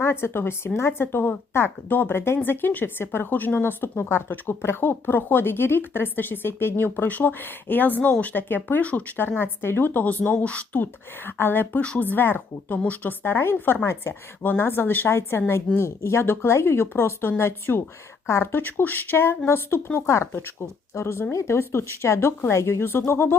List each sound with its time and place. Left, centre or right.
0.0 s a woman's voice: left
8.8 s speech: left
9.1 s speech: left
11.3 s speech: left
11.8 s speech: left
13.2 s a woman's voice: left
20.1 s a woman's voice: left